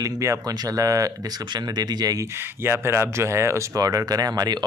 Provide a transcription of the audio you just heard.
Link भी आपको इंशाल्लाह डिस्क्रिप्शन में दे दी जाएगी, या फिर आप जो है उस पर ऑर्डर करें। हमारी।